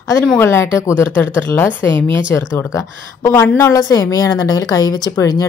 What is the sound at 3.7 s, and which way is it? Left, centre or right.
A woman's voice, left.